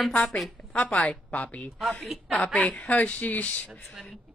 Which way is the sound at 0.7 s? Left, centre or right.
Left.